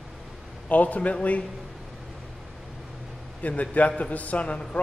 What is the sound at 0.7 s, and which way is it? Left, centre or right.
Speech, left.